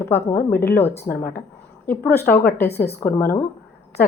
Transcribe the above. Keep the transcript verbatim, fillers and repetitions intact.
పాకం మిడిల్లో వచ్చిందనమాట. ఇప్పుడు స్టవ్ కట్టేసేసుకొని మనము.